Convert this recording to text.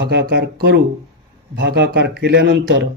भागाकार करू. भागाकार केल्यानंतर.